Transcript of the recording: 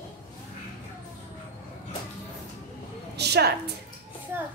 Shirt. Shirt.